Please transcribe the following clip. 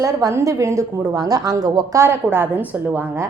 சிலர் வந்து விழுந்து கும்பிடுவாங்க, அங்கே உட்காரக்கூடாதுன்னு சொல்லுவாங்க.